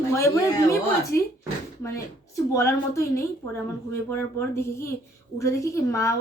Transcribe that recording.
ভয়ে ভয়ে ঘুমিয়ে পড়েছি, মানে কিছু বলার মতোই নেই। পরে আমার ঘুমিয়ে পড়ার পর দেখি কি, উঠে দেখি কি মা।